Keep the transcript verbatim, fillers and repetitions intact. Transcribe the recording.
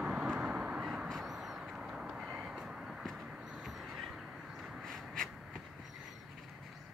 (no speech)